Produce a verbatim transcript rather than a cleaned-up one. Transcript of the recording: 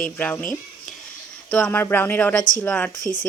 এই ব্রাউনি। তো আমার ব্রাউনির অর্ডার ছিল আট পিসের।